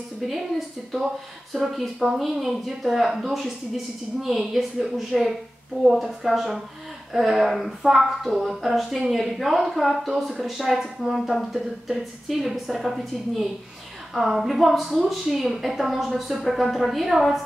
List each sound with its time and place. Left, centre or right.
0.2 s speech: centre